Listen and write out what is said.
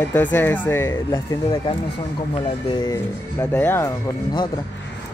Entonces, las tiendas de acá no son como las de allá, por nosotros.